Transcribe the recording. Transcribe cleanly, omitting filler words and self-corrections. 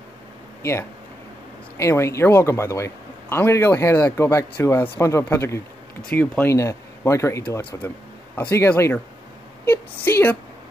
Yeah. Anyway, you're welcome, by the way. I'm gonna go ahead and go back to SpongeBob Patrick and continue playing Mario Kart 8 Deluxe with him. I'll see you guys later. Yep, see ya!